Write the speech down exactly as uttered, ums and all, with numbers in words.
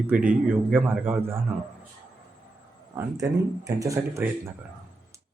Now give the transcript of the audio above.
पिढी योग्य मार्गावर जाणं आणि त्यांनी त्यांच्यासाठी प्रयत्न करणं.